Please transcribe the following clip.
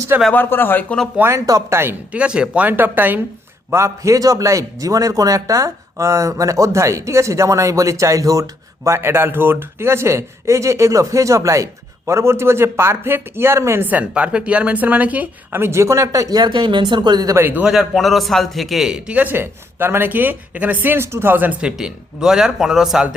ব্যবহার করা হয় কোনো point of time, ঠিক আছে? Point of time বা phase of life, জীবনের কোনো একটা মানে অধ্যায়, ঠিক আছে? যেমন আমি বলি চাইল্ডহুড বা অ্যাডাল্টহুড, ঠিক আছে? এই যে এগুলো phase of life. পরবর্তী বলছে perfect year mention. Perfect year mention মানে কি? আমি যে কোনো একটা ইয়ারকে আমি মেনশন করে দিতে পারি 2015 সাল থেকে, ঠিক আছে? তার মানে কি এখানে সিন্স 2015, 2015 সাল।